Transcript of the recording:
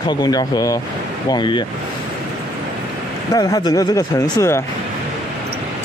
靠公交和网约。但是它整个这个城市。